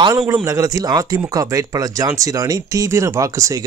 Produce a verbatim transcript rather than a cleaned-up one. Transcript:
ஆலங்குளம் நகரத்தில் அதிமுக வேட்பாளர் ஜான்சி ராணி தீவிர வாக்கு சேகரிப்பு.